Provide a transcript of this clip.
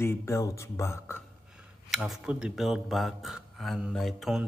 The belt back. I've put the belt back and I turned.